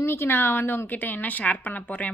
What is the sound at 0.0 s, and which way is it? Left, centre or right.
A woman's voice, left.